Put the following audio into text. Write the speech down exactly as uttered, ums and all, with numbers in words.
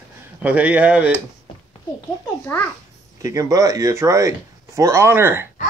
Well, there you have it. Hey, kicking butt. Kicking butt, that's right. For honor.